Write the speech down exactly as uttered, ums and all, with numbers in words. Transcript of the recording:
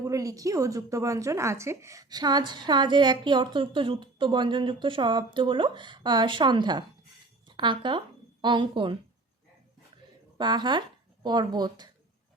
লিখি ও যুক্ত ব্যঞ্জন আছে। সাঁঝ, সাঁঝের একটি অর্থযুক্ত যুক্ত ব্যঞ্জনযুক্ত শব্দ হলো সন্ধ্যা। আঁকা, অঙ্কন। পাহাড়, পর্বত।